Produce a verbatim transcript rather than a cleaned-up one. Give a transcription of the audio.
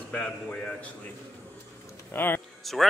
Bad boy, actually. All right. So we're